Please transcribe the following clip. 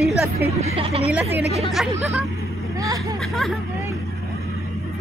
Sinilas yung nakita.